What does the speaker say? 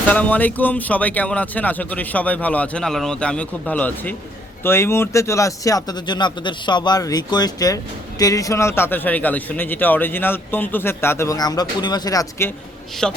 আসসালামু আলাইকুম, সবাই কেমন আছেন? আশা করি সবাই ভালো আছেন। আল্লাহর রহমতে আমিও খুব ভালো আছি। তো এই মুহূর্তে চলে আসছি আপনাদের জন্য আপনাদের সবার রিকোয়েস্টের ট্রেডিশনাল তাঁতের শাড়ি কালেকশনে, যেটা অরিজিনাল তন্তুসের তাঁত, এবং আমরা পূর্ণিমাসের আজকে সব